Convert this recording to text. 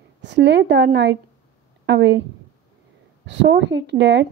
Slay the night away. So hit that.